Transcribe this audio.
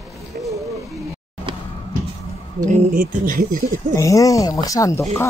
Hanggang dito lang. Eh, magsandok ka.